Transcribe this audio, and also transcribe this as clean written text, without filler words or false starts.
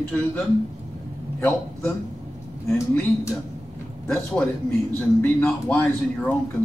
To them, help them, and lead them. That's what it means. And be not wise in your own